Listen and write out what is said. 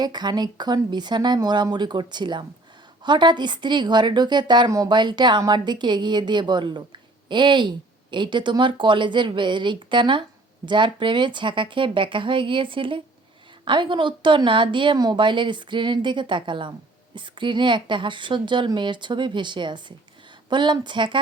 খানিকক্ষণ বিছানায় মোড়ামুড়ি করছিলাম। হঠাৎ স্ত্রী ঘরে ঢুকে তার মোবাইলটা আমার দিকে এগিয়ে দিয়ে বলল, এইটা তোমার কলেজের রিক্তা না, যার প্রেমে ছ্যাঁকা খেয়ে ব্যাকা হয়ে গিয়েছিলে? আমি কোনো উত্তর না দিয়ে মোবাইলের স্ক্রিনের দিকে তাকালাম। স্ক্রিনে একটা হাস্যোজ্জ্বল মেয়ের ছবি ভেসে আছে। বললাম, ছ্যাঁকা।